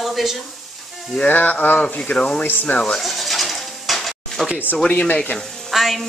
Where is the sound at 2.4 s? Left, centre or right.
Left.